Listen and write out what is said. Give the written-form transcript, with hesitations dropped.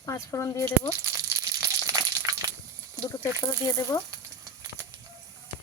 পাঁচ ফোড়ন দিয়ে দেবো, দুটো তেজপাতা দিয়ে দেবো।